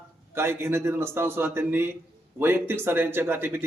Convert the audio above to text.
काही घेणं देणं नसताना सुद्धा त्यांनी वैयक्तिक सगळ्यांच्या गाठीभेटी.